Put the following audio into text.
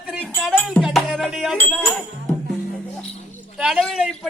கடவுள் கண்டனடி அம்மா. கடவுளை.